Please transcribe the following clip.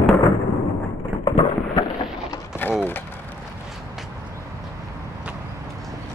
Oh.